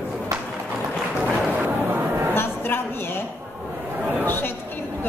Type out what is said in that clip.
Na zdravie všetkým,